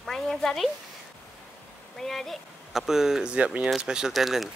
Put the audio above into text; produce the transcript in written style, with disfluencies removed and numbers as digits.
Main dengan Zarin. Main dengan adik. Apa Ziad punya special talent?